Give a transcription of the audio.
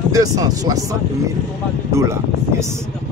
260 000 dola. Yes.